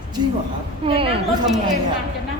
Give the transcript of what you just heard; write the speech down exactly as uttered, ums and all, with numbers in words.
จริงเหรอครับ จะนั่งรถ ทำไง บีเอ็ม อะ จะนั่ง